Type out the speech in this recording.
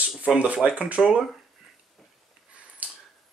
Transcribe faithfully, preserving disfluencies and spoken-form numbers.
From the flight controller.